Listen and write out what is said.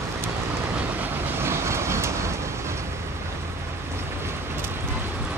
(no speech)